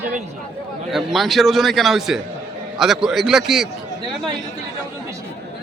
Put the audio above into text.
মাংসের ওজনে কেনা হয়েছে? আচ্ছা, এগুলা কি? দেখেন না, এটা থেকে এটা ওজন বেশি।